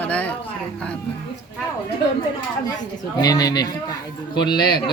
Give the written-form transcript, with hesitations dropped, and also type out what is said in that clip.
ได้สุขภาพ นี่นี่นี่ คนแรก